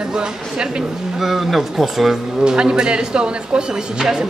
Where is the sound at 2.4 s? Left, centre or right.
Right.